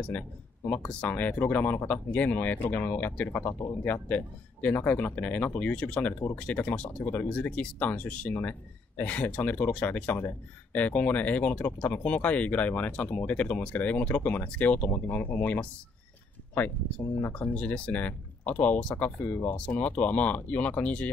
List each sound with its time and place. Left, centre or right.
0.1 s speech: centre
17.2 s speech: left